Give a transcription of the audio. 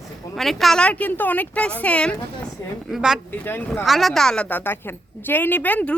মানে কালার কিন্তু অনেকটাই সেম, বাট আলাদা আলাদা। দেখেন, যেই নেবেন।